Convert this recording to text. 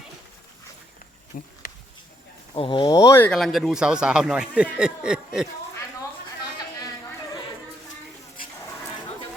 โอ้โหกำลังจะดูสาวๆหน่อย